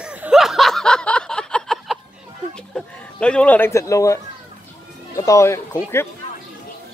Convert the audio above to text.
Nói chung là đang thịt luôn á. Nó to khủng khiếp.